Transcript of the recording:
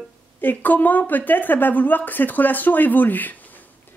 Et comment peut-être elle va vouloir que cette relation évolue.